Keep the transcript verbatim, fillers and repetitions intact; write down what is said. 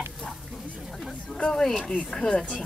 各位旅客，请。